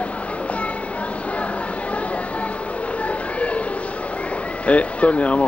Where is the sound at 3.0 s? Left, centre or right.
Left.